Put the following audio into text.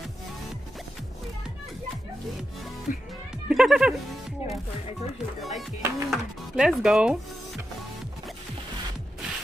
Let's go.